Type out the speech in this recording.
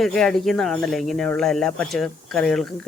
ഒക്കെ അടിക്കുന്നതാണല്ലോ ഇങ്ങനെയുള്ള എല്ലാ പച്ചക്കറികൾക്കും.